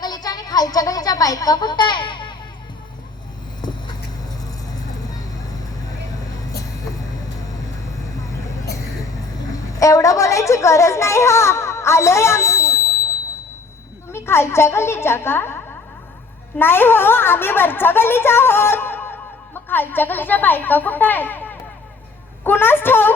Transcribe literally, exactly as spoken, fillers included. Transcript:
गलीच्या आणि खालच्या गलीच्या बायका कुठं आहेत? एवढं बोलायची गरज नाही हा, आलोय आम्ही. तुम्ही खालच्या गल्लीच्या का? नाही हो, आम्ही वरच्या गल्लीच्या आहोत. मग खालच्या गलीच्या बायका कुठं आहेत? कुणास ठाऊक.